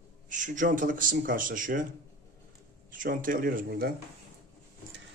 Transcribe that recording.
Şu contalı kısım karşılaşıyor. Contayı alıyoruz buradan.